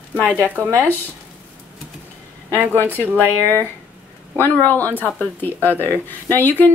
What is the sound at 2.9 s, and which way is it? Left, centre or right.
Speech, left.